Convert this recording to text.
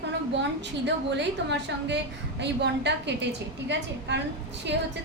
কোনো বন্ড ছিল বলেই তোমার সঙ্গে এই বন্ডটা কেটেছে, ঠিক আছে? কারণ সে হচ্ছে।